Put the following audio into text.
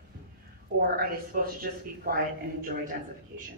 Or are they supposed to just be quiet and enjoy densification?